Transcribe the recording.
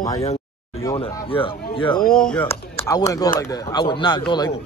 My young on that. Yeah. I wouldn't go like that. I would not go like that.